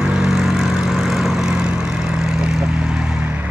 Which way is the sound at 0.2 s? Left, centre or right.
Centre.